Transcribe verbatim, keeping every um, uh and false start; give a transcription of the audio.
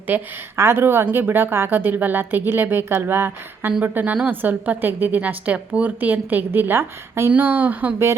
ಆದರೂ ಹಂಗೆ ಬಿಡೋಕೆ ಆಗೋದಿಲ್ವಲ್ಲ, ತೆಗಿಲೇಬೇಕಲ್ವ ಅಂದ್ಬಿಟ್ಟು ನಾನು ಒಂದು ಸ್ವಲ್ಪ ತೆಗ್ದಿದ್ದೀನಿ ಅಷ್ಟೇ, ಪೂರ್ತಿ ಏನು ತೆಗ್ದಿಲ್ಲ. ಇನ್ನೂ ಬೇರೆ.